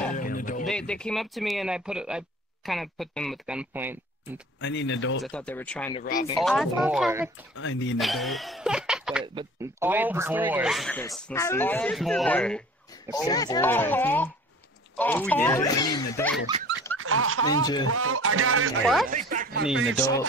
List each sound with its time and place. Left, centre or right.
0.1 s a sound: left
0.7 s speech: centre
4.6 s speech: left
5.2 s speech: centre
5.9 s speech: left
6.4 s speech: centre
7.5 s speech: left
8.0 s speech: centre
9.2 s speech: centre
16.9 s speech: right
17.5 s speech: centre
17.8 s speech: right
19.0 s speech: right
20.0 s speech: centre